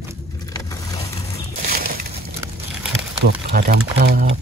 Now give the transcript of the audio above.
ปลวกขาดำครับ